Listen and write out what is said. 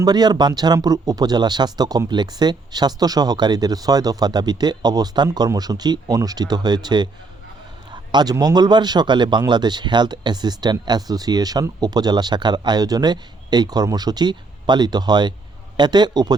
ব্রাহ্মণবাড়িয়ার বাঞ্ছারামপুর উপজেলা স্বাস্থ্য কমপ্লেক্সে স্বাস্থ্য সহকারীদের ৬ দফা দাবিতে অবস্থান কর্মসূচি অনুষ্ঠিত হয়েছে। আজ মঙ্গলবার সকালে বাংলাদেশ health assistant association উপজেলা শাখার আয়োজনে এই কর্মসূচি পালিত হয়। এতে।